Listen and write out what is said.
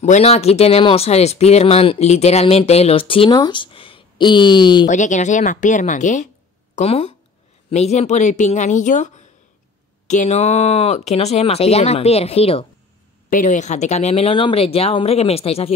Bueno, aquí tenemos al Spider-Man literalmente los chinos y... Oye, que no se llama Spider-Man. ¿Qué? ¿Cómo? Me dicen por el pinganillo que no se llama Spider-Man. Se llama Spider-Hero. Pero déjate cambiarme los nombres ya, hombre, que me estáis haciendo...